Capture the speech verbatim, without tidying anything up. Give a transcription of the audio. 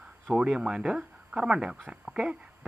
Sodium and carbon dioxide. Okay.